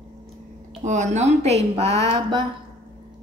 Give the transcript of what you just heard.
Ó, não tem baba.